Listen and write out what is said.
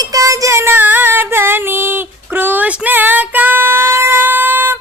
जनार्दनी कृष्ण काळा.